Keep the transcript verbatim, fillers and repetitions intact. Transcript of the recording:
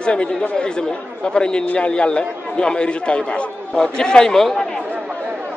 Examen ñu def ay examen ba pare, ñu ñaan Yàlla ñu am ay résultats yu baax. Waaw, ci xayma.